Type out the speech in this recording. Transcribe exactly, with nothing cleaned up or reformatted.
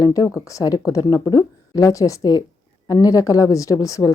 అంటే ఒక్కొక్కసారి కుదరినప్పుడు ఇలా చేస్తే అన్ని రకాల వెజిటేబుల్స్.